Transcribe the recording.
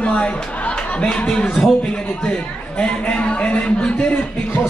My main things was hoping, and it did. And then we did it because.